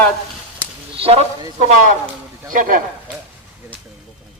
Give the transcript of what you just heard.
Sharath Kumar Shettar.